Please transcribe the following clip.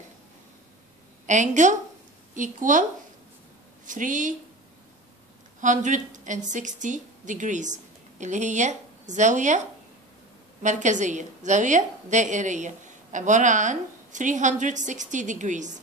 Angle equal 360 degrees، اللي هي زاوية مركزية، زاوية دائرية عبارة عن 360 degrees.